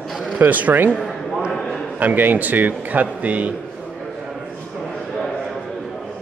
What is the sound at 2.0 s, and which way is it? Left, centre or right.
Speech, right.